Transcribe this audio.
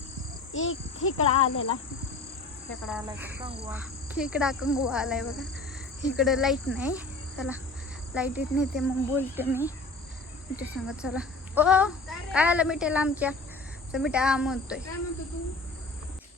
एक खेकडा आलेला. खेकडा आलाय का कंगवा? खेकडा कंगवा आलाय बघा. इकडं लाईट नाही. चला, लाईट येत नाही ते मग बोलते मी तुमच्या संग. चला. ओ, काय आलं मिठेला आमच्या? तर मिठा म्हणतोय. काय म्हणतो तू?